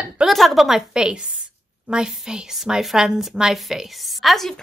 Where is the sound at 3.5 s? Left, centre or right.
Centre.